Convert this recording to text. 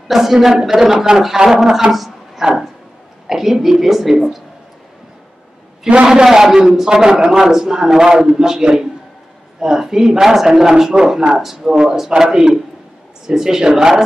بس هنا بدل ما كانت حاله هنا خمس حالات. أكيد دي case report. في واحدة من سلطنة عمان اسمها نوال المشقري. في فيروس عندنا مشهور إحنا اسمه respiratory syncytial virus.